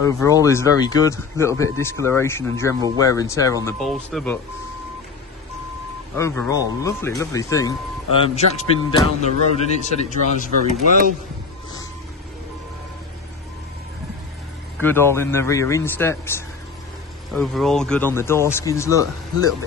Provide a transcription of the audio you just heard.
Overall is very good. A little bit of discoloration and general wear and tear on the bolster, but overall, lovely, lovely thing. Jack's been down the road and it said it drives very well. Good all in the rear insteps. Overall good on the door skins, look, a little bit.